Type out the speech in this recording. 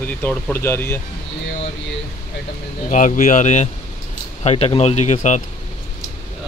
जी तोड़ फोड़ जारी है। ये और ये आइटम मिल जाएगा। ग्राहक भी आ रहे हैं हाई टेक्नोलॉजी के साथ।